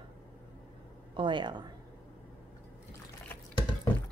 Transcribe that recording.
Oil.